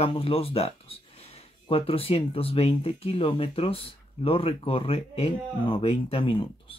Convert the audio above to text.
Los datos. 420 kilómetros lo recorre en 90 minutos.